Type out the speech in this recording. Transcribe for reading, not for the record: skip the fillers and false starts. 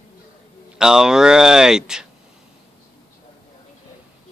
All right.